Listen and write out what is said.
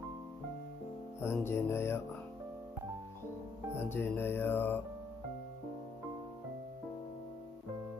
عندي هنايا.